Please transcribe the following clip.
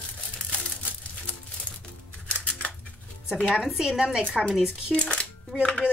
So if you haven't seen them, they come in these cute, really, really